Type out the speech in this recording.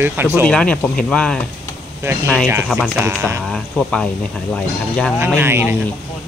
โดยปกติแล้วเนี่ยผมเห็นว่า ในสถาบันการศึกษาทั่วไปในมหาลัยนะครับยังไม่มี